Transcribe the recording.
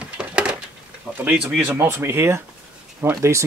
Right, the leads I'm using multimeter here. Right, these